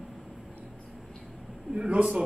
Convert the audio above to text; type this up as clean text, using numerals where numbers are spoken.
Loss of